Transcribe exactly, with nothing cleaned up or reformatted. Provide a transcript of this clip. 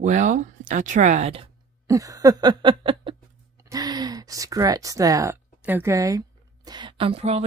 Well, I tried. Scratch that, okay? I'm probably